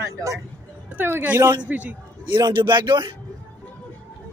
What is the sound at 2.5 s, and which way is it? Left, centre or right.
Speech, right.